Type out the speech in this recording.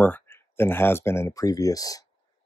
Than it has been in the previous.